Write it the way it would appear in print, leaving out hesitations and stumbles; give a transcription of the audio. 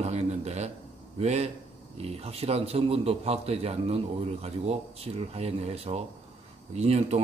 당했는데 왜 이 확실한 성분도 파악되지 않는 오일을 가지고 칠을 하였냐 해서 2년 동안.